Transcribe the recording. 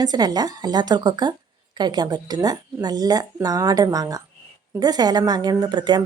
അല്ല, അല്ലാത്തവർക്കൊക്കെ കഴിക്കാൻ പറ്റുന്ന നല്ല നാടൻ മാങ്ങ. ഇത് സേലം മാങ്ങയാണെന്ന് പ്രത്യേകം.